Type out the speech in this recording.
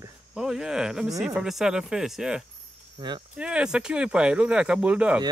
Oh yeah, let me see from the side of the face, yeah. Yeah. Yeah, it's a cutie pie. It looks like a bulldog.